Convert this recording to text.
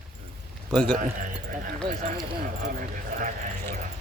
เพิ่นก็ แต่เพิ่น 2 เมตรนึงก็ต้นนึง